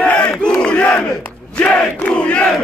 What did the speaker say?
Dziękujemy! Dziękujemy!